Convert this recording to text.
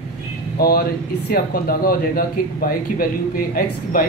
और इससे आपको अंदाज़ा हो जाएगा कि y की वैल्यू पे, x की y।